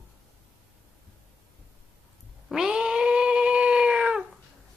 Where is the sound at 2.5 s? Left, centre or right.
Centre.